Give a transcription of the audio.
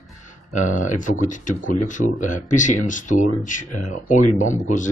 Evacuated tube collector, PCM storage, oil pump, because